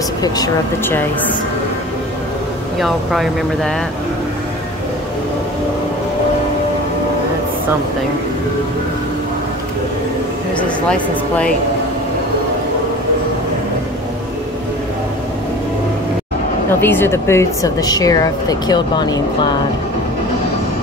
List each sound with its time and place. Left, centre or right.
0.2 s speech: centre
2.8 s speech: centre
10.9 s speech: centre
16.8 s speech: centre